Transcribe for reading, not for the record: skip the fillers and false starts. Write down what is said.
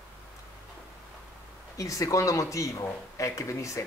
Il secondo motivo è che venisse